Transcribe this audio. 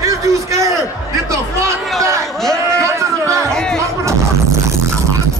If you scared, get the fuck back. Go to the back.